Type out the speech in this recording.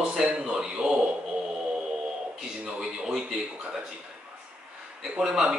染のりを生地の上に置いていく形になります。でこれまあ